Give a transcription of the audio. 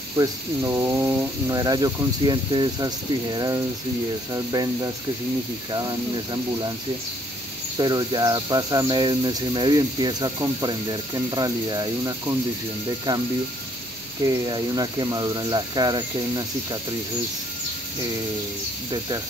Pues no era yo consciente de esas tijeras y esas vendas que significaban esa ambulancia, pero ya pasa mes, mes y medio y empiezo a comprender que en realidad hay una condición de cambio, que hay una quemadura en la cara, que hay unas cicatrices de